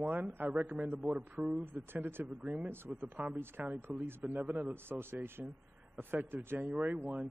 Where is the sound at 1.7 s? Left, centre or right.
Right.